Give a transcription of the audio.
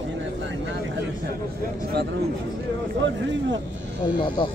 المعطى.